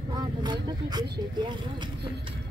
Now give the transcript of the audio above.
À, tụi nó có cái chữ sự chị ăn.